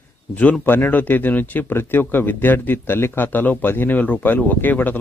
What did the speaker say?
June 12వ తేదీ నుంచి ప్రతి ఒక్క విద్యార్థి తల్లి ఖాతాలో 15,000 రూపాయలు ఒకే విడతలో.